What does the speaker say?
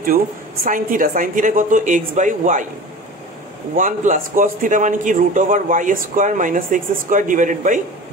To sine theta, sine theta কত? X by y, one plus cos theta মানে কি? Root over y square minus x square divided by.